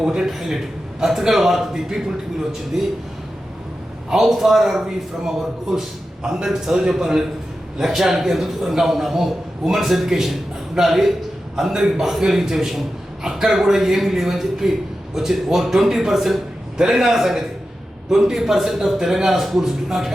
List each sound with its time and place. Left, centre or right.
0.0 s a man's voice: centre
0.3 s a man's voice: centre
4.1 s a man's voice: centre